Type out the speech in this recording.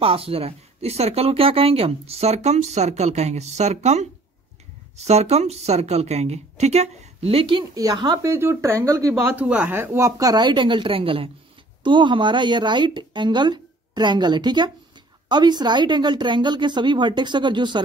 पास हो जा रहा है। तो इस सर्कल को क्या कहेंगे हम? सरकम सर्कल कहेंगे, सरकम सर्कल कहेंगे, ठीक है। लेकिन यहाँ पे जो ट्रायंगल की बात हुआ है वो आपका right angle triangle है, तो हमारा यह right angle triangle है, ठीक है। अब इस right angle triangle के सभी वर्टेक्स अगर जो